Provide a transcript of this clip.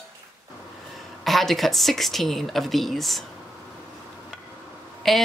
I had to cut 16 of these.